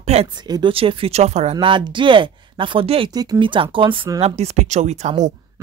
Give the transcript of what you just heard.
Pete Edochie feature for am. Na there, na for there e take meet and come snap this picture with am o.